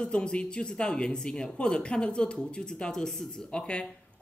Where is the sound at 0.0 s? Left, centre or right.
Centre.